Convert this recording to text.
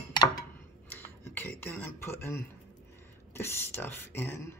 Okay, then I'm putting this stuff in.